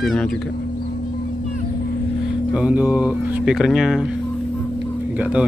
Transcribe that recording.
Speakernya juga. Untuk speakernya nggak tahu.